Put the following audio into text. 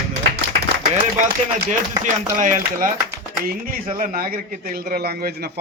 ಬೇರೆ ಭಾಷೆನ ದ್ವೇಷಿಸಿ ಅಂತೆಲ್ಲ ಹೇಳ್ತಿಲ್ಲ. ಈ ಇಂಗ್ಲೀಷ್ ಎಲ್ಲ ನಾಗರಿಕತೆ ಇಲ್ದ್ರ ಲ್ಯಾಂಗ್ವೇಜ್ನ.